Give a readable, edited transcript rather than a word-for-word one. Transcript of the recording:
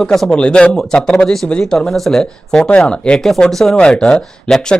സപ്പോർട്ടില്ല. ഇത് ഛത്രപതി ശിവജി ടെർമിനസിലെ ഫോട്ടോയാണ്. AK-47 ലക്ഷ.